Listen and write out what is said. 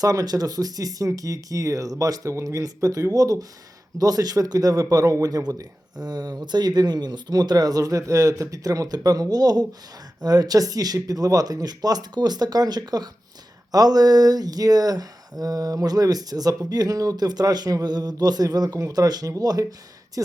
Саме через ось ці стінки, які, бачите, він впитує воду, досить швидко йде випаровування води. Оце єдиний мінус. Тому треба завжди підтримати певну вологу, частіше підливати, ніж в пластикових стаканчиках, але є можливість запобігнути втраченню, досить великому втраченню вологи. Ці